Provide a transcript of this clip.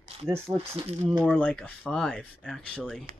This looks more like a 5, actually.